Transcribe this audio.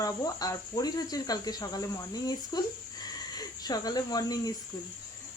আর পরীর হচ্ছে কালকে সকালে মর্নিং স্কুল, সকালে মর্নিং স্কুল।